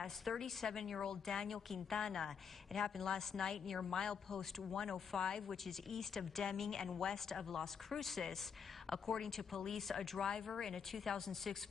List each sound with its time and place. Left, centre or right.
0.3 s a woman's voice: centre
0.6 s a woman's voice: left
10.2 s a woman's voice: left